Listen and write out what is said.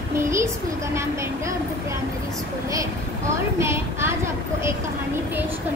मेरी स्कूल का नाम बांद्रा उर्दू प्राइमरी स्कूल है और मैं आज आपको एक कहानी पेश।